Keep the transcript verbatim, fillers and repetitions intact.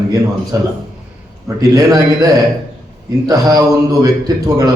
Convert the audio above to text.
ನನಗೇನು ಅನಿಸಲ್ಲ. ಬಟ್ ಇಲ್ಲೇನಾಗಿದೆ, ಇಂತಹ ಒಂದು ವ್ಯಕ್ತಿತ್ವಗಳ.